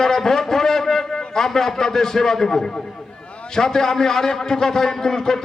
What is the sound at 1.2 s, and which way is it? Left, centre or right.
A man's voice, centre.